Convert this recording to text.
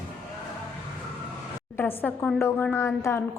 Dress ಹಾಕ್ಕೊಂಡು ಹೋಗೋಣ ಅಂತ.